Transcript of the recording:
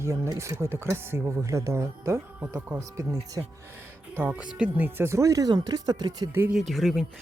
І слухайте, красиво виглядає, да? Отака спідниця. Так, спідниця з розрізом 339 гривень.